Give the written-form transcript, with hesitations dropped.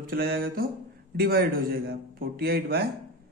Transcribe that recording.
चला जाएगा तो डिवाइड हो जाएगा 48 बाय।